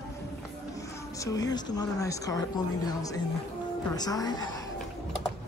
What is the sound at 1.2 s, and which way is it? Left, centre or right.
Speech, centre.